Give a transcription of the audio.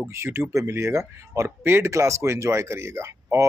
YouTube पे मिलिएगा और paid class को एंजॉय करिएगा। और।